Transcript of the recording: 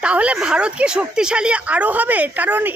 তাহলে ভারত কি শক্তিশালী আরও হবে? কারণ